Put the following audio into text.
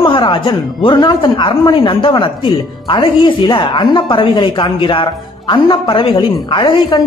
மகாராஜன் ஒரு நாள் தன் அரண்மனை நந்தவனத்தில் அழகிய சில அன்னப்பறவைகளை காண்கிறார். அன்னப்பறவைகளின் அழகை கண்டு